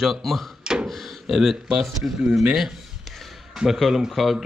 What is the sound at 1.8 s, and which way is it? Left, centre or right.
Speech, centre.